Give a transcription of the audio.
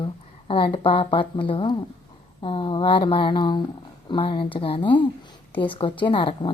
అలాంటి పాపాత్ములు వారి మరణించగానే తీసుకొచ్చి నరకము.